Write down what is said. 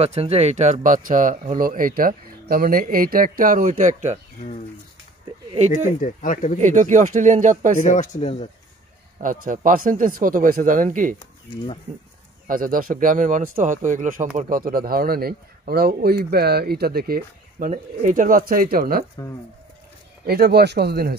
পাচ্ছেন যে এইটার বাচ্চা হলো এইটা, তার মানে এইটা একটা আর ওইটা একটা। এইটা কি অস্ট্রেলিয়ান জাত পাইছে? এটা অস্ট্রেলিয়ান জাত। আচ্ছা, পার্সেন্টেজ কত পাইছে জানেন কি? না। আচ্ছা দর্শক, গ্রামের মানুষ তো হয়তো এগুলো সম্পর্কে অতটা ধারণা নেই। আমরা ওই এইটা দেখে, মানে এইটার বাচ্চা এইটাও না? এটার বয়স কতদিন হয়েছে?